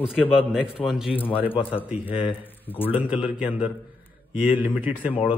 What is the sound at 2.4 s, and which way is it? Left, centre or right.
Speech, centre.